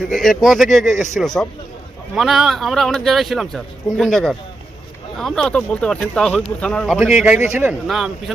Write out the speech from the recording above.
কোথা থেকে এসেছিল সব? মানে আমরা অনেক জায়গায় ছিলাম স্যার। কোন কোন জায়গার? আমরা অত বলতে পারছি না, তাও হরিপুর থানার। আপনি কি এই গাড়িতেই ছিলেন? না, আমি পিছনে।